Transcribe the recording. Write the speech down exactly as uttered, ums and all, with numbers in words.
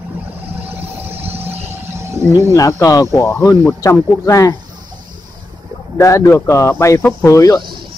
Những lá cờ của hơn một trăm quốc gia đã được bay phấp phới rồi.